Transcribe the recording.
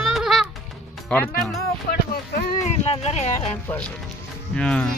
ಕೊಡ್ತ. ಕೊಡ್ಬೇಕು, ಇಲ್ಲಾಂದ್ರೆ ಯಾರು ಕೊಡ್ಬೇಕು. ಹಾಂ.